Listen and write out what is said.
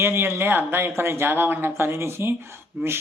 ಏರಿಯಲ್ಲೇ ಅರ್ಧ ಎಕರೆ ಜಾಗವನ್ನು ಖರೀದಿಸಿ.